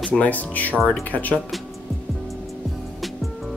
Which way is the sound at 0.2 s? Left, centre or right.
Left.